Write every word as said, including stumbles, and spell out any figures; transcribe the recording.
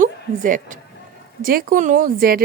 Z. যে কোনো Z.